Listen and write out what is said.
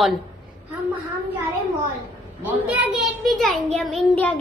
हम जा रहे हैं mall. India gate भी जाएंगे हम, इंडिया।